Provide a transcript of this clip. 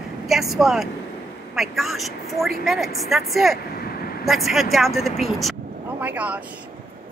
Guess what? My gosh, 40 minutes. That's it. Let's head down to the beach. Oh my gosh.